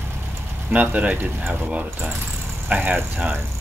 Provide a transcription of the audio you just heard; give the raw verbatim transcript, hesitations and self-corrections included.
Not that I didn't have a lot of time. I had time.